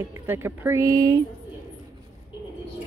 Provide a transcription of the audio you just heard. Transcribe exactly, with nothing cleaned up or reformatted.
The Capri.